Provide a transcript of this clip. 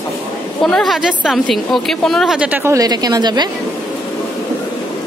15,000 something. ওকে, 15,000 টাকা হলে এটা কেনা যাবে।